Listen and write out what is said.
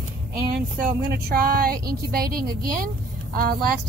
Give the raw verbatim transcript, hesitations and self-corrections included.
And so I'm gonna try incubating again. Uh, last